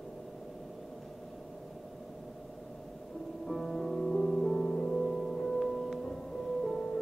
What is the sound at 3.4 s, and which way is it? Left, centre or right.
Music, centre.